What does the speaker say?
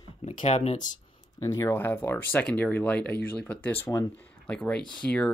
And the cabinets. And here I'll have our secondary light. I usually put this one like right here.